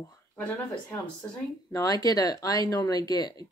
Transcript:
I don't know if it's how I'm sitting. No, I get it. I normally get.